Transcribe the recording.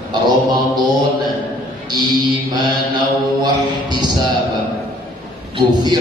Ramadana imanan wa ihtisaban.